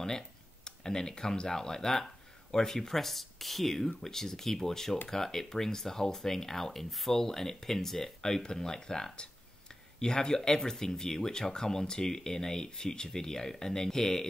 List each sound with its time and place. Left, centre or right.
0.7 s speech: left
8.2 s speech: left